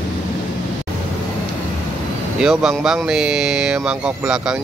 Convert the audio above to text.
Yo bang-bang nih mangkok belakangnya.